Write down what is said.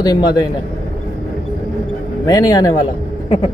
हिम्मत है इन्हें, मैं नहीं आने वाला।